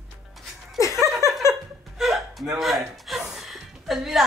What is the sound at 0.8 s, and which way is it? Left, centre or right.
Chuckle, right.